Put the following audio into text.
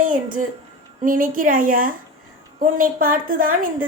என்று நினைக்கிறாயா? உன்னை பார்த்துதான் இந்த